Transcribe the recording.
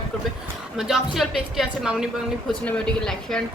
করবে। আমার যে অফিসিয়াল পেজটি আছে মামনি বাঙালি ভোজ নামে, ওটিকে লাইক, শেয়ার।